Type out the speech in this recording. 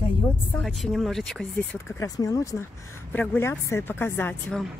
Дается. Хочу немножечко здесь вот как раз мне нужно прогуляться и показать вам.